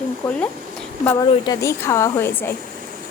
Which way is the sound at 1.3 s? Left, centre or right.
Centre.